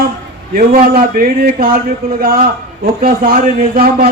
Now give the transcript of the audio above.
ఇవాళ బీడీ కార్మికులుగా ఒక్కసారి నిజామాబాద్.